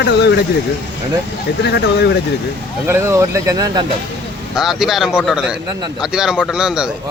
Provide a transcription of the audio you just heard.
உதவி கிடைச்சிருக்கு. எத்தனை கட்ட உதவி கிடைச்சிருக்கு? எங்களுக்கு 1 லட்சம் தான் தந்தது. அத்திவாரம் போட்ட உடனே, அத்திவாரம் போட்டோன்னா வந்தது.